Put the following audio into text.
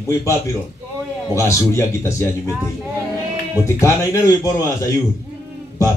Mwĩ Babylon mũgacuria ngita cianyu mĩtĩ-inĩ, mũtikanaine rwĩmbo rwa Zayuni.